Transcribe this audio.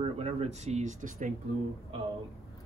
Whenever it sees distinct blue.